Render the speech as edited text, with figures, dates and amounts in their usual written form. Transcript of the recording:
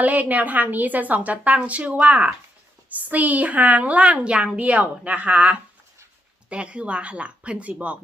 เลขแนวทางนี้เจนสองจะตั้งชื่อว่า สี่หางล่างอย่างเดียวนะคะ แต่คือว่าละเพิ่นสิบอก